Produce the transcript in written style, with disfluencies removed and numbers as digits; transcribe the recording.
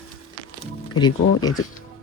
그리고 얘도.